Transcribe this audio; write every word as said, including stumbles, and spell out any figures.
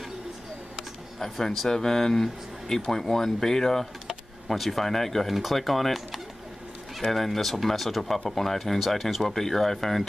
iPhone seven, eight point one beta. Once you find that, go ahead and click on it, and then this message will pop up on iTunes. iTunes will update your iPhone.